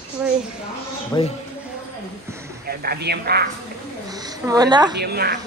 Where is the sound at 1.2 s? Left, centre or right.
Centre.